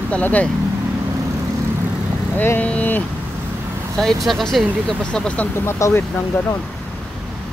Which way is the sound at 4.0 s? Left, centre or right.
Centre.